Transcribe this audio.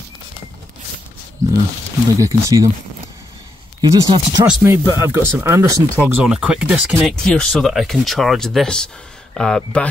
No, I don't think I can see them. You'll just have to trust me, but I've got some Anderson plugs on a quick disconnect here so that I can charge this battery.